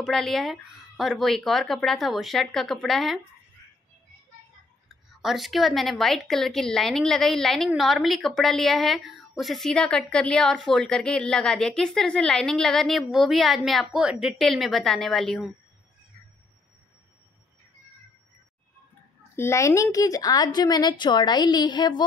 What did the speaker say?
कपड़ा लिया है और वो एक और कपड़ा था, वो शर्ट का कपड़ा है। और उसके बाद मैंने वाइट कलर की लाइनिंग लगाई। लाइनिंग नॉर्मली कपड़ा लिया है, उसे सीधा कट कर लिया और फोल्ड करके लगा दिया। किस तरह से लाइनिंग लगानी है वो भी आज मैं आपको डिटेल में बताने वाली हूँ। लाइनिंग की आज जो मैंने चौड़ाई ली है वो